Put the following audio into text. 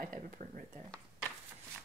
Type of print right there.